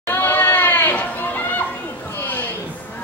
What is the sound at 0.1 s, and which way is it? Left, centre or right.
Goat, left.